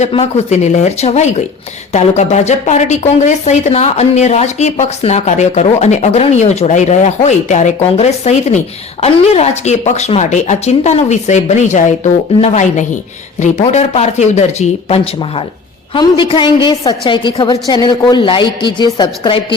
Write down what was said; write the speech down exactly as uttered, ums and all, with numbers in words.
ભાજપમાં ખુશીની લહેર છવાઈ ગઈ. તાલુકા ભાજપ પાર્ટી, કોંગ્રેસ સહિતના અન્ય રાજકીય પક્ષના કાર્યકરો અને અગ્રણીઓ જોડાઈ રહ્યા હોય ત્યારે કોંગ્રેસ સહિતની અન્ય રાજકીય પક્ષ માટે આ ચિંતાનો વિષય બની જાય તો નવાઈ નહીં. રિપોર્ટર પાર્થિવ દરજી, પંચમહાલ. हम दिखाएंगे सच्चाई की खबर। चैनल को लाइक कीजिए, सब्सक्राइब कीजिए।